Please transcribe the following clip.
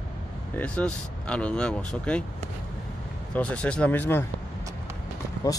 Esos a los nuevos, ok. Entonces es la misma cosa.